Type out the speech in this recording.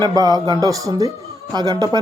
గంట వస్తుంది. ఆ గంట పైన.